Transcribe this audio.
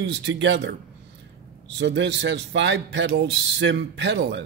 Together. So this has 5 petals, Sympetalous.